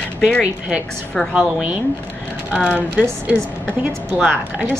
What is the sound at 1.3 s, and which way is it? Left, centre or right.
Speech, centre.